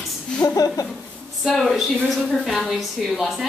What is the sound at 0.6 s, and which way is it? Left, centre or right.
Speech, left.